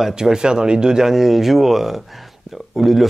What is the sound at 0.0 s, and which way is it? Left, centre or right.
A man's voice, centre.